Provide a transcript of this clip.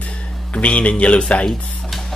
Green and yellow sides.